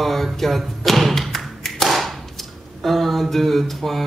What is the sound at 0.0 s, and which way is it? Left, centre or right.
Thump, centre.